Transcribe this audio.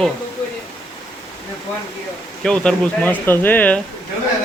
કેવું તરબૂચ મસ્ત છે.